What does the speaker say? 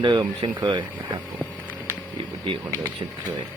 เดิมเช่นเคยนะครับผม พี่บุดดี้คนเดิมเช่นเคย